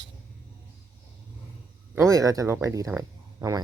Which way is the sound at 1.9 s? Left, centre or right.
Centre.